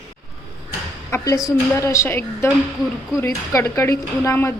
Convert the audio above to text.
आपल्या सुंदर अशा एकदम कुरकुरीत कडकडीत उन्हामध्ये.